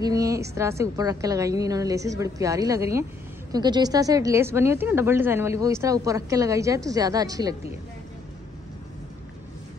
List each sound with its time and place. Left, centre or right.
0.0 s a woman's voice: centre